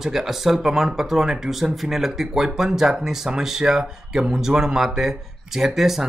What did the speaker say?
છે કે અસલ પ્રમાણપત્રો અને ટ્યુશન ફીને લગતી કોઈપણ જાતની સમસ્યા કે મૂંઝવણ માટે જે તે.